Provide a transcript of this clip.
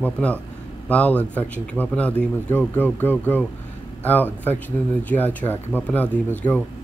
Come up and out. Bowel infection. Come up and out, demons. Go, go, go, go. Out. Infection in the GI tract. Come up and out, demons. Go.